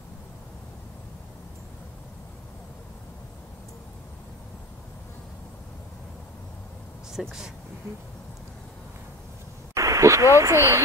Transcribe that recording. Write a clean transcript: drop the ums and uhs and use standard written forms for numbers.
6. Rotate.